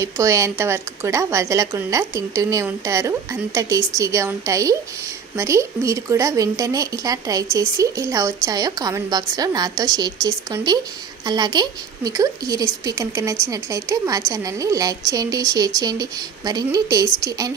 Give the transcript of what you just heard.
అయిపోయేంత వరకు కూడా వదలకుండా తింటూనే ఉంటారు, అంత టేస్టీగా ఉంటాయి. మరి మీరు కూడా వెంటనే ఇలా ట్రై చేసి ఎలా వచ్చాయో కామెంట్ బాక్స్లో నాతో షేర్ చేసుకోండి. అలాగే మీకు ఈ రెసిపీ కనుక నచ్చినట్లయితే మా ఛానల్ని లైక్ చేయండి, షేర్ చేయండి. మరిన్ని టేస్టీ అండ్